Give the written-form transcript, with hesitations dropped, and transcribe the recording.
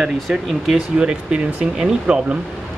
Reset in case you are experiencing any problem.